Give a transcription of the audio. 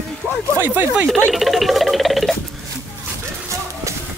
Vai, vai, vai, vai!